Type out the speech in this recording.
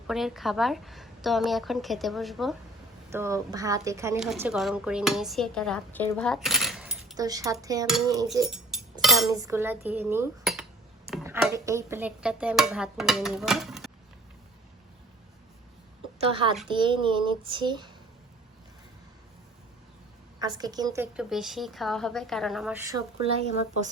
দুপুরের খাবার। তো আমি এখন খেতে বসবো। তো ভাত এখানে হচ্ছে গরম করে নিয়েছি, এটা রাত্রের ভাত। তো সাথে আমি এই যে চামিচগুলা দিয়ে নিই, আর এই প্লেটটাতে আমি ভাত নিয়ে নিব। তো হাত দিয়েই নিয়ে নিচ্ছি। আজকে কিন্তু একটু বেশি খাওয়া হবে, কারণ আমার সবগুলাই আমার পছন্দ।